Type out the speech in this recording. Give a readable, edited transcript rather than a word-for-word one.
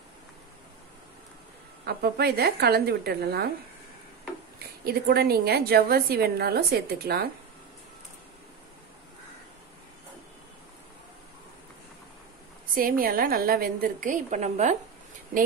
அப்பப்போ இதை கலந்து விட்டுடலாம். இது கூட நீங்கள் ஜவ்வரிசி வேணுனாலும் சேர்த்துக்கலாம். சேமியாலாம் நல்லா வெந்திருக்கு. இப்போ நம்ம நெய்